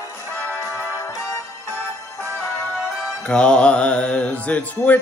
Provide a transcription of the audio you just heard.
'Cause it's